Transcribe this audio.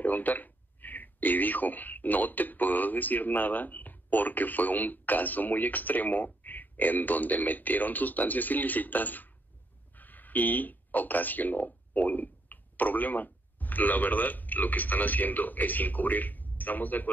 Preguntar. Y dijo, no te puedo decir nada porque fue un caso muy extremo en donde metieron sustancias ilícitas y ocasionó un problema. La verdad, lo que están haciendo es encubrir. Estamos de acuerdo.